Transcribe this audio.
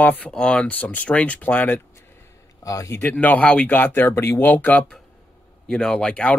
Off on some strange planet. He didn't know how he got there, but he woke up, like out